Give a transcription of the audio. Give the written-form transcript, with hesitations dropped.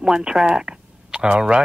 One track. All right.